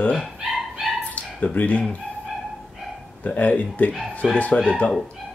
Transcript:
the breathing, the air intake. So that's why the duct.